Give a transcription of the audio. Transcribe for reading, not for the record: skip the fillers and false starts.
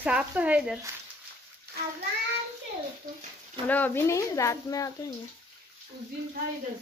सांप तो है इधर, मतलब अभी नहीं, रात में आते हैं। उस दिन था इधर।